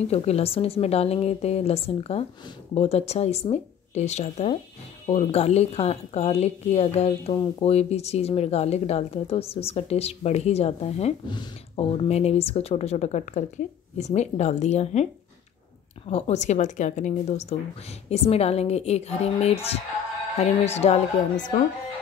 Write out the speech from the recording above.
क्योंकि लहसुन इसमें डालेंगे तो लहसुन का बहुत अच्छा इसमें टेस्ट आता है। और गार्लिक की अगर तुम कोई भी चीज़ में गार्लिक डालते हो तो उससे उसका टेस्ट बढ़ ही जाता है। और मैंने भी इसको छोटा छोटा कट करके इसमें डाल दिया है। और उसके बाद क्या करेंगे दोस्तों, इसमें डालेंगे एक हरी मिर्च। हरी मिर्च डाल के हम इसको